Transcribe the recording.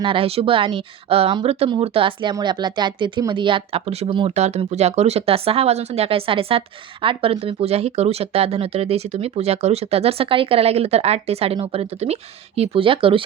आहे. शुभ आणि अमृत मुहूर्त असल्यामुळे आपला त्या तिथीमध्ये यात आपण शुभ मुहूर्तावर तुम्ही पूजा करू शकता. 6 वाजून संध्याकाळी 7:30 8पर्यंत तुम्ही पूजाही करू शकता. धनत्रयोदशी तुम्ही पूजा करू शकता. जर सकाळी करायला गेलं तर 8 ते 9:30पर्यंत तुम्ही ही पूजा करू शकता.